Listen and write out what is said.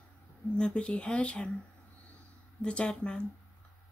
Nobody heard him, the dead man.